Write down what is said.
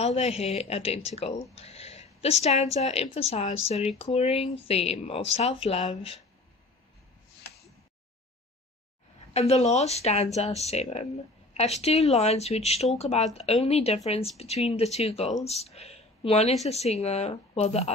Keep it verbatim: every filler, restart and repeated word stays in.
Their hair identical. The stanza emphasizes the recurring theme of self-love. And the last stanza, seven, has two lines which talk about the only difference between the two girls. One is a singer, while the